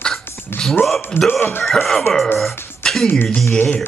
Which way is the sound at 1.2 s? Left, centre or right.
Left.